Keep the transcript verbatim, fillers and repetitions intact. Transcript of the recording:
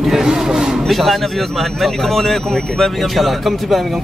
Big fan of yours, man. When you come all the way from Birmingham, Inshallah, come to Birmingham.